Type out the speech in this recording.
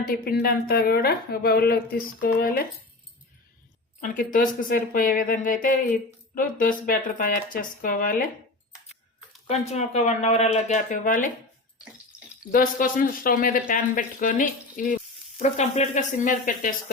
ఈ పిండి అంతా కూడా బౌల్లో తీసుకోవాలి. మనకి దోశకు సరిపోయే విధంగా అయితే ఇప్పుడు దోశ బ్యాటర్ తయారు చేసుకోవాలి. కొంచెం ఒక 1 అవర్ అలా గ్యాప్ ఇవ్వాలి. దోశ కోసం స్టవ్ మీద ప్యాన్ పెట్టుకొని ఇప్పుడు కంప్లీట్గా సిమ్ మీద పెట్టేసుకోవాలి.